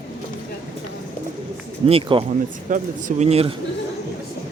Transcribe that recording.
Нікого не цікавлять сувеніри.